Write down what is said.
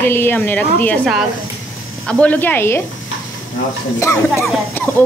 के लिए हमने रख दिया साग। अब बोलो क्या है ये?